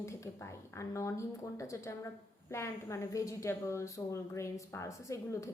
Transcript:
থেকে পাই। আর নন হিম কোনটা? যেটা আমরা প্ল্যান্ট মানে vegetables, whole grains, pulses এগুলো থেকে।